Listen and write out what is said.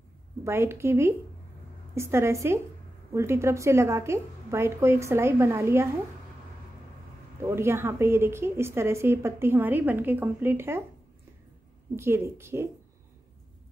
White की भी इस तरह से उल्टी तरफ से लगा के वाइट को एक सिलाई बना लिया है। तो और यहाँ पे ये देखिए इस तरह से ये पत्ती हमारी बनके कंप्लीट है। ये देखिए।